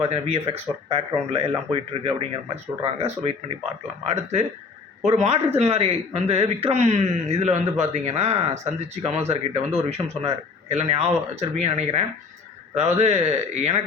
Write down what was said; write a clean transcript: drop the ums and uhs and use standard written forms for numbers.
பார்த்தீங்கன்னா VFX work பேக்ரவுண்டில் எல்லாம் போயிட்டுருக்கு அப்படிங்கிற மாதிரி சொல்கிறாங்க. ஸோ வெயிட் பண்ணி பார்க்கலாம். அடுத்து ஒரு மாற்றுத்திறனாளி வந்து விக்ரம் இதில் வந்து பார்த்தீங்கன்னா சந்தித்து கமல் சார் கிட்ட வந்து ஒரு விஷயம் சொன்னார். எல்லாம் ஞாபகம் வச்சிருப்பீங்கன்னு நினைக்கிறேன். அதாவது எனக்கு